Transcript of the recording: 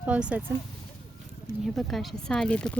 पावसाचं. आणि हे बघा, अशा साली तर.